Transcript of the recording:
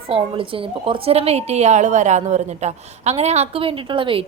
Phone വിളിച്ച് കഴിഞ്ഞപ്പോൾ കുറച്ച് നേരം വെയിറ്റ് ചെയ്യുക, ആൾ വരാമെന്ന് പറഞ്ഞിട്ടാ. അങ്ങനെ ആൾക്ക് വേണ്ടിയിട്ടുള്ള വെയിറ്റ്.